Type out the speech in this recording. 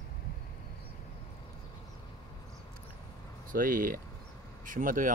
所以什么都要。